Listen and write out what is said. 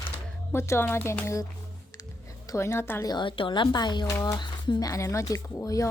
Muab tso no ces nws thuav no tas li os, cov lab npais os, me ais no ces kuv ua yog.